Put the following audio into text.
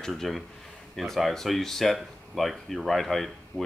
Nitrogen inside. So you set like your ride height.